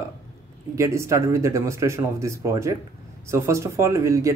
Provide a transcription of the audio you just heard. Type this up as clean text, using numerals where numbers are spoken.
Get started with the demonstration of this project. So first of all, we'll get